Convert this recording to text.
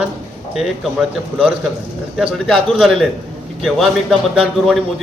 हे कमळाच्या फुलावरच करतात आणि त्यासाठी ते आतुर झालेले आहेत की केव्हा आम्ही एकदा मतदान करू आणि मोदी.